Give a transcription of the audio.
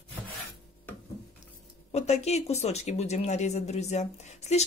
Вот такие кусочки будем нарезать, друзья. Слишком